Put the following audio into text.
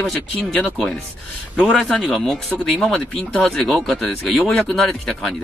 場所は近所の公園です。ローライ35は目測で今までピント外れが多かったですが、ようやく慣れてきた感じ。